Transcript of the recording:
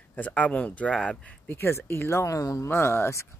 Because I won't drive. Because Elon Musk.